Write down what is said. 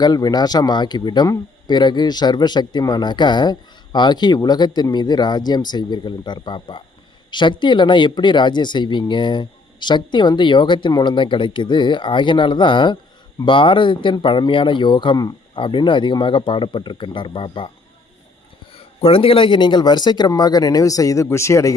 விநாசமாகிவிடும். பிறகு சர்வ சக்திமானாக ஆகி உலகத்தின் மீது ராஜ்யம் செய்வீர்கள் என்றார் பாப்பா. சக்தி இல்லைன்னா எப்படி ராஜ்யம் செய்வீங்க? சக்தி யோகத்தின் மூலம்தான் கிடைக்குது. ஆகினால தான் பாரதத்தின் பழமையான யோகம் அப்படின்னு அதிகமாக பாடப்பட்டிருக்கின்றார் பாபா. குழந்தைகளாகி நீங்கள் வரிசைக்கிரமமாக நினைவு செய்து குஷி.